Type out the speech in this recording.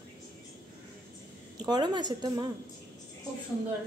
গরম আছে তো মা? খুব সুন্দর।